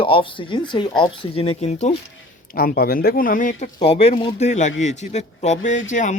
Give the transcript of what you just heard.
Off season, সেই of সিজনে কিন্তু আম পাবেন। দেখুন, আমি একটা টবের মধ্যেই লাগিয়েছি। তো টবে যে আম।